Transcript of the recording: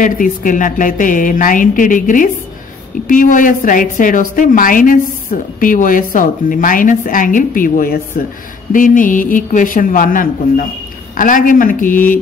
తీసుకెళ్ళినట్లయితే 90 degrees, POS right side వస్తే minus POS అవుతుంది, minus angle POS. దీన్ని ఈక్వేషన్ 1 అనుకుందాం. అలాగే మనకి